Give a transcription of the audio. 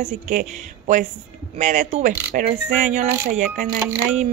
Así que pues me detuve, pero este año las hallé acá en Harina y.